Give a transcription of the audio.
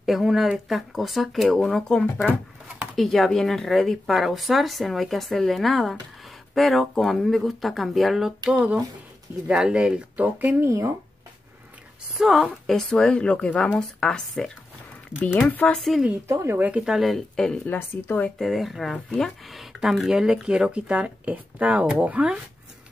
Es una de estas cosas que uno compra y ya vienen ready para usarse, no hay que hacerle nada. Pero como a mí me gusta cambiarlo todo y darle el toque mío, so, eso es lo que vamos a hacer. Bien facilito, le voy a quitar el lacito este de rafia. También le quiero quitar esta hoja.